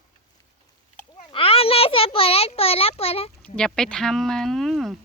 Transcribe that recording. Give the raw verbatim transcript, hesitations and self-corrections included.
อ่าแม่เสือเปิดแล้วเปิดแล้วเปิดแล้ว อย่าไปทำมัน